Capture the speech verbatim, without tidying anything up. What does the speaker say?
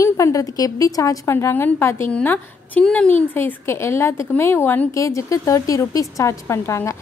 Clean பண்ணுறதுக்கு எப்படி charge பண்ணுறாங்கன்னு பார்த்தீங்கன்னா, சின்ன மீன் சைஸ்க்கு எல்லாத்துக்குமே ஒன் கேஜிக்கு thirty rupees charge பண்ணுறாங்க.